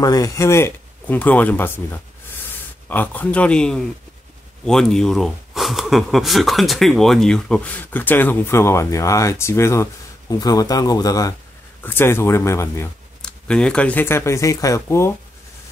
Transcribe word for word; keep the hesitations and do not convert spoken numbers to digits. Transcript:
만에 해외 공포영화 좀 봤습니다. 아, 컨저링 원 이후로 컨저링 원 이후로 극장에서 공포영화 봤네요. 아, 집에서 공포영화 다른 거 보다가 극장에서 오랜만에 봤네요. 그럼 여기까지 세이카의 세이카였고.